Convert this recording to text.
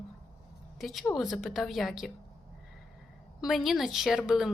Ти чого? Запитав Яків. Мені надщербили.